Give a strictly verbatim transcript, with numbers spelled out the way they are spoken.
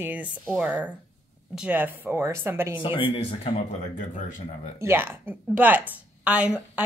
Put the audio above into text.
Or Jif or somebody, needs, somebody needs to come up with a good version of it. Yeah, but I'm.